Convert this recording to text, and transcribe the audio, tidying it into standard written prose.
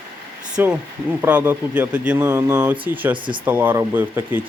Все, ну, правда, тут я тоді на оцій часті стола робив такий.